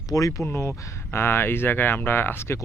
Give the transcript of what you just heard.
পরিপূর্ণ। এই জায়গায় আমরা আজকে।